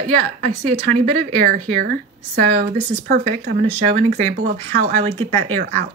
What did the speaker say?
Yeah, I see a tiny bit of air here, so this is perfect. I'm going to show an example of how I would get that air out.